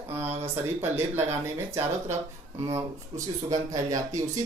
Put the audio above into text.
शरीर पर लेप लगाने में चारों तरफ उसकी सुगंध फैल जाती है। उसी